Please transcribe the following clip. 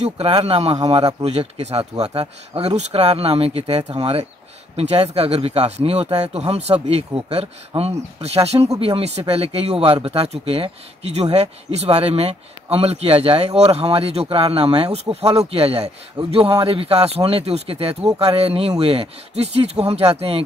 जो करारनामा हमारा प्रोजेक्ट के साथ हुआ था, अगर उस करारनामे के तहत हमारे पंचायत का अगर विकास नहीं होता है तो हम सब एक होकर, हम प्रशासन को भी हम इससे पहले कई बार बता चुके हैं कि जो है इस बारे में अमल किया जाए और हमारी जो करारनामा है उसको फॉलो किया जाए। जो हमारे विकास होने थे उसके तहत वो कार्य नहीं हुए हैं, तो इस चीज़ को हम चाहते हैं।